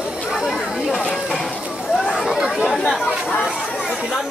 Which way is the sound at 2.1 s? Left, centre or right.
Centre.